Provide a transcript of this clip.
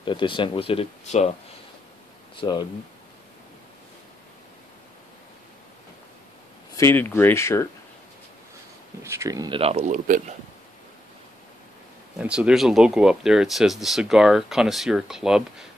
that they sent with it. It's a faded gray shirt. Let me straighten it out a little bit. And so there's a logo up there. It says the Cigar Connoisseur Club.